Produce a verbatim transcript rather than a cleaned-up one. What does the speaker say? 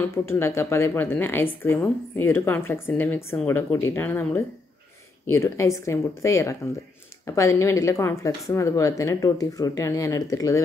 പുട്ടുണ്ടാക്കുക. അപ്പോൾ അതേപോലെ തന്നെ ഐസ്ക്രീമും ഈ ഒരു കോൺഫ്ലെക്സിന്റെ മിക്സും കൂടെ കൂട്ടിയിട്ടാണ് നമ്മൾ ഈ ഒരു ഐസ്ക്രീം പുട്ട് തയ്യാറാക്കുന്നത്. അപ്പോൾ അതിന് വേണ്ടിയിട്ടുള്ള കോൺഫ്ലെക്സും അതുപോലെ തന്നെ ടൂട്ടി ഫ്രൂട്ടിയാണ് ഞാൻ എടുത്തിട്ടുള്ളത്.